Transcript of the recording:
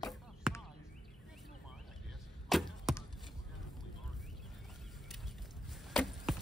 Tough size. Yeah, if you don't mind, I guess. My dump truck is definitely larger than this.